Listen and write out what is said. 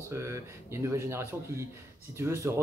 Il y a une nouvelle génération qui, si tu veux, se